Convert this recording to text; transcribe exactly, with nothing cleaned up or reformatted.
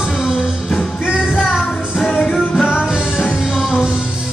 Cause I won't say goodbye anymore.